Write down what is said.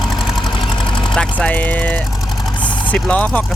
ตักใส่10 ล้อคอกกระ